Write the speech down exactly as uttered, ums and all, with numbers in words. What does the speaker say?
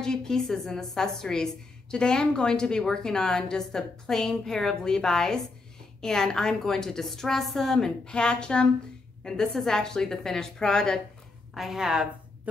Pieces and accessories. Today I'm going to be working on just a plain pair of Levi's, and I'm going to distress them and patch them. And this is actually the finished product. I have the